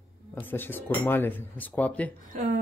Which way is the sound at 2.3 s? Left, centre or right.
Right.